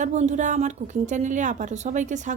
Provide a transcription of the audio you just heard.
বন্ধুরা, আমার কুকিং চ্যানেলে আবারও সবাইকে স্বাগত।